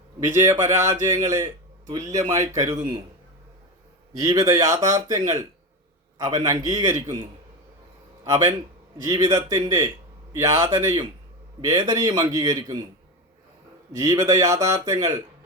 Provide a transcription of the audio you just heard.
വിജയപരാജയങ്ങളെ തുല്യമായി കരുതുന്നു. ജീവിത യാഥാർത്ഥ്യങ്ങൾ അവൻ അംഗീകരിക്കുന്നു. അവൻ ജീവിതത്തിന്റെ യാതനയും വേദനയും അംഗീകരിക്കുന്നു. ജീവിത യാഥാർത്ഥ്യങ്ങൾ.